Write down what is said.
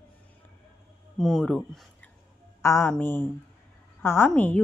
3. ಆಮೆ. ಆಮೆಯು.